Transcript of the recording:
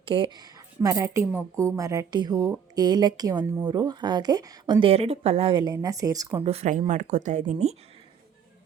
ಮರಾಠಿ ಮೊಗ್ಗು, ಮರಾಠಿ ಹೂವು, ಏಲಕ್ಕಿ ಒಂದು ಮೂರು, ಹಾಗೆ ಒಂದೆರಡು ಪಲಾವ್ ಎಲೆನ ಸೇರಿಸ್ಕೊಂಡು ಫ್ರೈ ಮಾಡ್ಕೋತಾ ಇದ್ದೀನಿ.